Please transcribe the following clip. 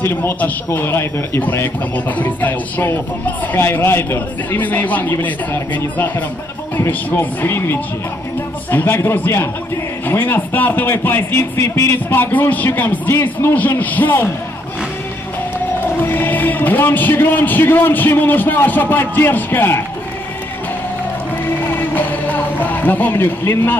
Мотошколы Райдер и проекта мотофристайл-шоу Sky Riders. Именно Иван является организатором прыжков в Гринвиче. Итак, друзья, мы на стартовой позиции перед погрузчиком. Здесь нужен шум. Громче, громче, громче, ему нужна ваша поддержка. Напомню, длина